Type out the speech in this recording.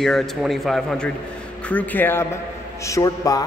Sierra 2500 Crew Cab Short Box.